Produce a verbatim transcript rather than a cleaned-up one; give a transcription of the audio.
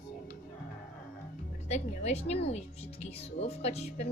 Bartek, miałeś nie mówić brzydkich słów, choć pewnie.